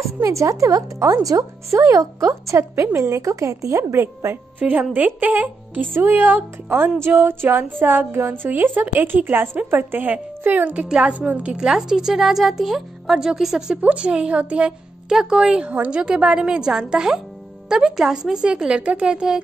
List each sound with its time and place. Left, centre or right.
0.2 s speech: right
4.6 s a woman's voice: right
7.0 s a sound: right
10.4 s a woman's voice: right
11.5 s speech: centre
13.7 s a woman's voice: right
15.0 s speech: centre